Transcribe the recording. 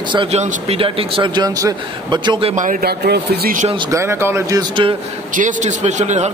Surgeons, paediatric surgeons, बच्चों के माहिर doctor, physicians, gynaecologist, chest specialist, हर।